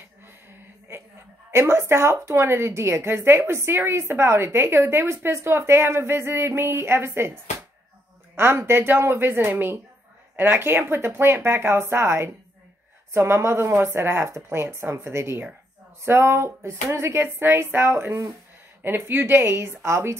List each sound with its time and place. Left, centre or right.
1.5 s a woman's voice: right
8.4 s a woman's voice: right